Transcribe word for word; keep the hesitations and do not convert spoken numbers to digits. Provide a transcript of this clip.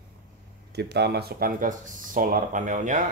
Kita masukkan ke solar panelnya.